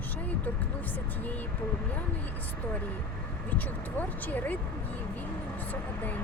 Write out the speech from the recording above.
Душею торкнувся тієї полум'яної історії, відчув творчий ритм її вільного сьогодення.